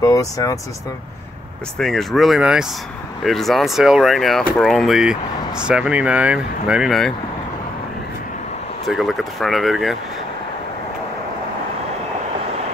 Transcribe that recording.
Bose sound system. This thing is really nice. It is on sale right now for only $79.99. Take a look at the front of it again.